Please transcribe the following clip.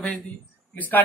भेज दिए। इसका।